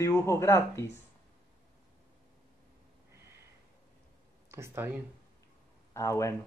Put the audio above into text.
Dibujo gratis. Está bien. Ah, bueno.